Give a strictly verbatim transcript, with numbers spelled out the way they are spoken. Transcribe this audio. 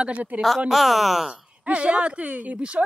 Agaje telefone. Ah. Bishoboka. Yateye. Bishoboka.